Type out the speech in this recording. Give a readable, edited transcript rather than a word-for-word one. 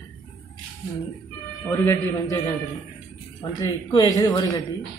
వరిగడ్డి మంచిగా తింటుంది. అంటే ఎక్కువ వేసేది వరిగడ్డి.